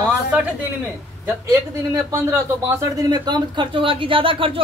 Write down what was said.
62 दिन में, जब एक दिन में 15 तो 62 दिन में कम खर्च होगा कि ज्यादा खर्च?